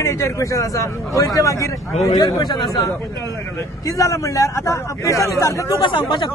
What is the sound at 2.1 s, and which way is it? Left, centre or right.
Speech, left.